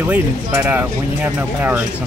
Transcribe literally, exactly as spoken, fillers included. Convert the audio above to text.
Leading, but uh, when you have no power, it's